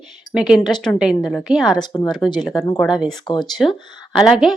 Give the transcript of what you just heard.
మీకు ఇంట్రెస్ట్ ఉంటే ఇందులోకి అర స్పూన్ వరకు జీలకర్రను కూడా వేసుకోవచ్చు. అలాగే.